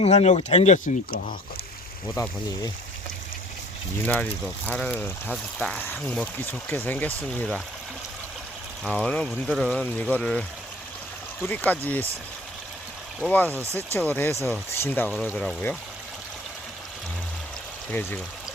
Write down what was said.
생산 여기 댕겼으니까. 보다 보니 미나리도 파를 다도 딱 먹기 좋게 생겼습니다. 어느 분들은 이거를 뿌리까지 뽑아서 세척을 해서 드신다 그러더라고요. 그래 지금.